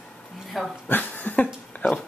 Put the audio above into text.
No.